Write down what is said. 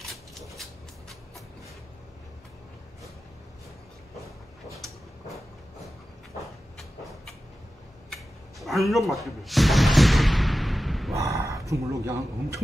완전 맛집이에요. 와, 주물럭 양 엄청.